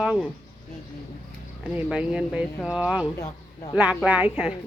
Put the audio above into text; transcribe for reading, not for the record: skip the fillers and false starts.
ง นี่ อันนี้ใบเงินใบทอง ดอกดอก หลากหลายค่ะ